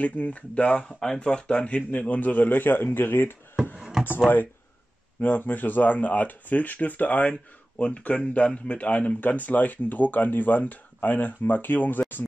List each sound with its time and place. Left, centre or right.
0.0 s speech: left
3.7 s a sound: centre
4.3 s speech: left